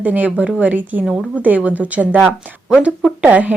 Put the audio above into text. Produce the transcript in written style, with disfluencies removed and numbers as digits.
ಬರುವ ರೀತಿ ನೋಡುವುದೇ ಒಂದು ಚಂದ. ಒಂದು ಪುಟ್ಟ.